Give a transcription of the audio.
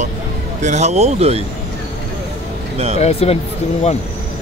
Then how old are you now? 71.